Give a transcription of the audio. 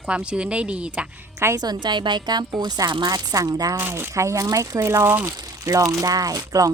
ความชื้นได้ดีจ้ะใครสนใจใบก้ามปูสามารถสั่งได้ ใครยังไม่เคยลองลองได้กล่อง